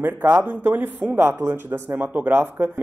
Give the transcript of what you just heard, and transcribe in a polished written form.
Mercado, então ele funda a Atlântida Cinematográfica.